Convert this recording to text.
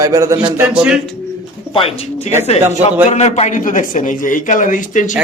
স্টেনশিল্ড pint, ঠিক আছে? সব ধরনের পাইটই তো দেখছেন, এই যে এই কালারের স্টেনশিল্ড।